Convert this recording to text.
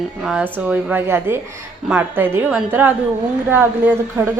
So ಇವಾಗ ಅದೇ ಮಾಡ್ತಾಯಿದ್ದೀವಿ. ಒಂಥರ ಅದು ಉಂಗುರ ಆಗಲಿ, ಅದು ಖಡ್ಗ.